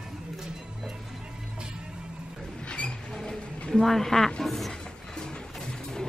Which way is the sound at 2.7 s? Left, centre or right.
Left.